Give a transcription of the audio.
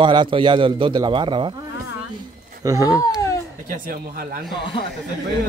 Ojalá esto ya del 2 de la barra, ¿va? Uh-huh. Es que así vamos jalando.